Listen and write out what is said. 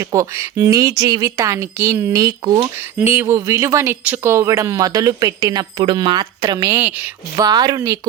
నీ జీవితానికి నీకు నీవు విలువనిచ్చుకోవడం మొదలు పెట్టినప్పుడు మాత్రమే వారు నీకు.